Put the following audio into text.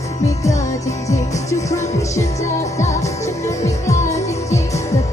ไม่กล้าจริงๆทุกครั้งที่ฉันเจอเธอฉันนั้นไม่กล้าจริงๆแต่